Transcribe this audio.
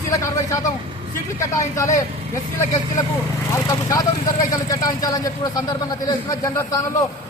ఎస్సీలకు 60% సీట్లు కేటాయించాలి, ఎస్సీలకు ఎస్టీలకు తగు శాతం రిజర్వేషన్లు కేటాయించాలని చెప్పి కూడా సందర్భంగా తెలియజేస్తున్న. జనరల్ స్థానంలో.